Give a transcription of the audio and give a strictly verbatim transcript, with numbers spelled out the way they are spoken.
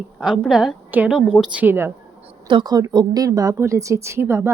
আমরা কেন মরছি না? তখন অগ্নির মা বলে যে, ছি বাবা।